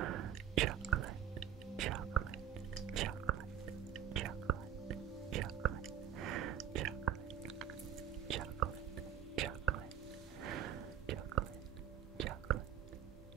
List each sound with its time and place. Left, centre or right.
0.0 s whispering: right
2.9 s chewing: right
3.9 s whispering: right
9.3 s whispering: right